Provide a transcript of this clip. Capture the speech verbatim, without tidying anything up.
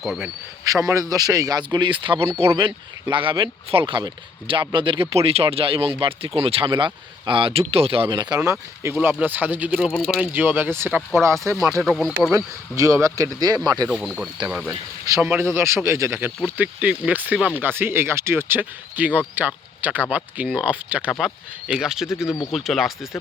করবেন। সম্মানিত দর্শক, এই গাছগুলি স্থাপন করবেন, লাগাবেন, ফল খাবেন, যা আপনাদেরকে পরিচর্যা এবং বাড়তি কোনো ঝামেলা যুক্ত হতে হবে না। কেননা এগুলো আপনার ছাদে যদি রোপণ করেন, জিও ব্যাগে সেট আপ করা আছে, মাঠে রোপণ করবেন, জিও ব্যাগ কেটে দিয়ে মাঠে রোপণ করতে পারবেন। সম্মানিত দর্শক, এই যে দেখেন প্রত্যেকটি ম্যাক্সিমাম গাছই, এই গাছটি হচ্ছে কিং অফ চাকাপাত, কিং অফ চাকাপাত। এই গাছটিতে কিন্তু মুকুল চলে আসতেছে।